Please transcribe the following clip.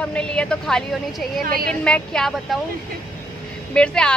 हमने लिया तो खाली होनी चाहिए, लेकिन मैं क्या बताऊं, मेरे से।